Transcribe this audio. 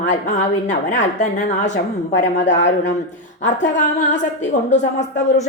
ആത്മാവിന് അവനാൽ തന്നെ നാശം പരമദാരുണം. അർത്ഥകാമാസക്തി കൊണ്ടു സമസ്ത പുരുഷ.